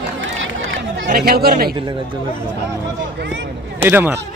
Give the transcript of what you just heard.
আরে খেয়াল করে নাই। এটা মার।